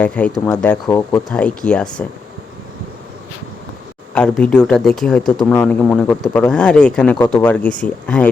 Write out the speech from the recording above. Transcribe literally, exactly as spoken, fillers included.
দেখাই, তোমরা দেখো কোথায় কি আছে। আর ভিডিওটা দেখে হয়তো তোমরা অনেকে মনে করতে পারো, হ্যাঁ আরে এখানে কতবার গেছি। হ্যাঁ।